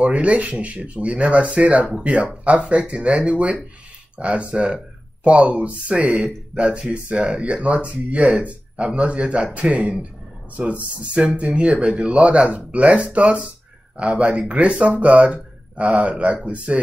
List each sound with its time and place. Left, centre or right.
0.0 s speech: right